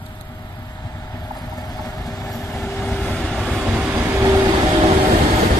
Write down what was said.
(no speech)